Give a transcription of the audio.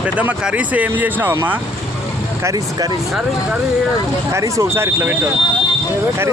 పెద్దమ్మ, కర్రీస్ ఏం చేసినావమ్మా? Curries curries curries ఒకసారి ఇట్లా పెట్టు. కర్రీస్.